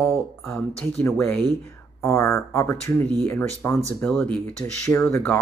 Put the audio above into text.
Taking away our opportunity and responsibility to share the